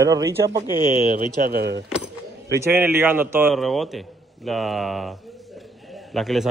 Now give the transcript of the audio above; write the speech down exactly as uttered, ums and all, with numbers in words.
Pero Richard, porque Richard, Richard viene ligando todo el rebote. La, la que le